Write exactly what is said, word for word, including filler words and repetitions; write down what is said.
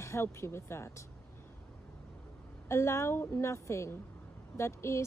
Help you with that. Allow nothing that is.